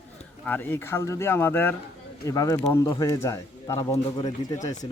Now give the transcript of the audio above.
আর এই খাল যদি আমাদের এভাবে বন্ধ হয়ে যায়, তারা বন্ধ করে দিতে চাইছিল।